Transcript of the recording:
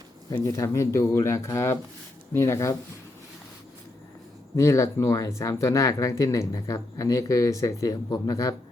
ผมจะทำให้ดูนะครับ นี่นะครับ นี่หลักหน่วย 3 ตัวหน้าครั้งที่ 1 นะครับ อันนี้คือสถิติของผมนะครับ